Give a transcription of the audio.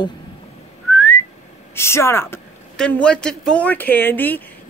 Shut up. Then what's it for, Candy?